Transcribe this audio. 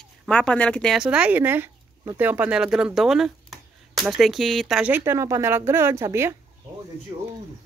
Mas a panela que tem é essa daí, né? Não tem uma panela grandona. Nós tem que tá ajeitando uma panela grande, sabia? Olha, de ouro.